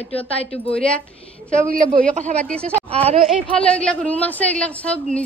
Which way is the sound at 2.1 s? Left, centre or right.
Right.